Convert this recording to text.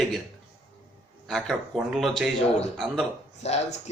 దగ్గర అక్కడ కొండలో చేసేవాడు అందరూ.